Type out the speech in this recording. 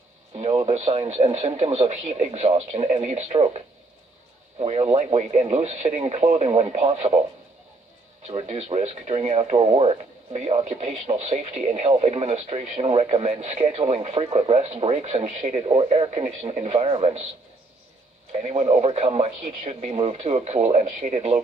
Know the signs and symptoms of heat exhaustion and heat stroke. Wear lightweight and loose-fitting clothing when possible. To reduce risk during outdoor work, the Occupational Safety and Health Administration recommends scheduling frequent rest breaks in shaded or air-conditioned environments. Anyone overcome by heat should be moved to a cool and shaded location.